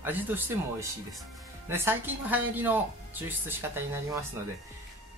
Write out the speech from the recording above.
味としても美味しいです。で、最近の流行りの抽出仕方になりますので、